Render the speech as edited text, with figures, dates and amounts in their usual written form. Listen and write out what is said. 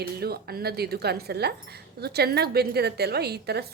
ಎಲ್ಲೂ ಅನ್ನೋದು ಇದು ಕಾಣಿಸಲ್ಲ, ಅದು ಚೆನ್ನಾಗಿ ಬೆಂದಿರುತ್ತೆ ಅಲ್ವಾ ಈ ಥರ.